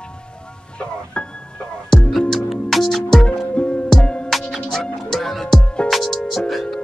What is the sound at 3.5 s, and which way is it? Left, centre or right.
Music, left.